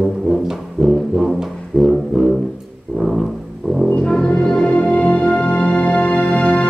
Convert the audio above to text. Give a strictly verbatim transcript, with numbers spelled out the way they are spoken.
(no speech)